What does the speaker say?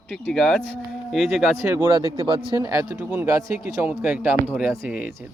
একটি গাছ, এই যে গাছের গোড়া দেখতে পাচ্ছেন, এতটুকুন গাছে কি চমৎকার একটা আম ধরে আছে। এই যে।